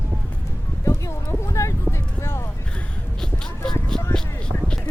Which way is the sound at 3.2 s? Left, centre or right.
Centre.